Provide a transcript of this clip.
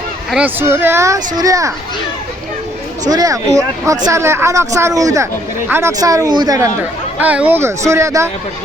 అరే సూర్య సూర్య సూర్య, ఒకసారి ఆడొకసారి ఊగుతా, ఆడొకసారి ఊగుతాడంట. ఊగు సూర్యదా.